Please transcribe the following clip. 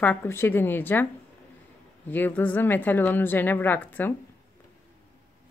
Farklı bir şey deneyeceğim. Yıldızı metal olanın üzerine bıraktım.